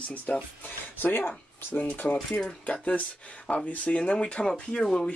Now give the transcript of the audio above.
And stuff. So yeah, so then come up here, got this, obviously, and then we come up here where we